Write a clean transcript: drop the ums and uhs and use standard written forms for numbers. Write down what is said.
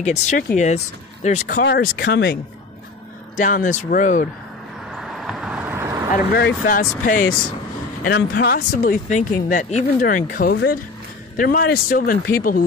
It gets tricky is there's cars coming down this road at a very fast pace, and I'm possibly thinking that even during COVID, there might have still been people who